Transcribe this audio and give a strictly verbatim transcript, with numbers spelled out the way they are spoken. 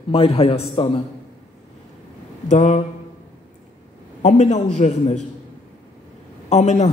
Մայր Հայաստանը։ Դա ամենաուժեղն էր, ամենա